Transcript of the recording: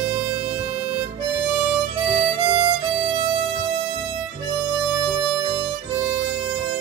(no speech)